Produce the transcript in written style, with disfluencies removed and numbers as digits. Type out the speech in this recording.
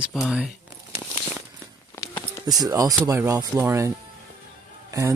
This is also by Ralph Lauren. And